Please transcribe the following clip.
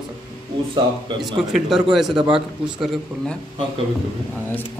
वो साफ करना है। इसको फिल्टर को ऐसे दबा के पुश करके खोलना है। हाँ, कभी कभी। हाँ।